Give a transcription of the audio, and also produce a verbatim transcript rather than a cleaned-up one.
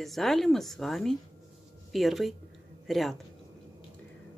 Вязали мы с вами первый ряд.